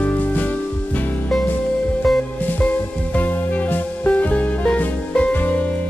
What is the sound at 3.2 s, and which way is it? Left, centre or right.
Music, left.